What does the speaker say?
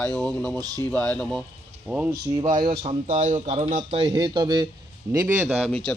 ওং নম শিবায় নম। ওং শিবায় শান্তায় কারণাত্ময় হেতবে নিবেদয়ামি চ।